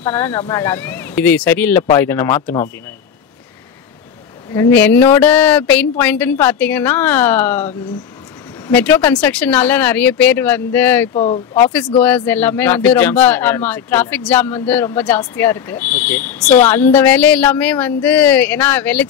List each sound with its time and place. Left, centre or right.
0.0 s speech: centre
4.6 s speech: centre
11.1 s speech: left
12.3 s speech: centre